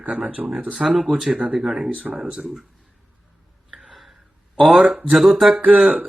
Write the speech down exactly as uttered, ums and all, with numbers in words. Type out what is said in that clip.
کرنا چاہندے ہو، تاں سانوں کجھ ایداں دے گانے وی سنائیو ضرور۔ اور جدوں تک۔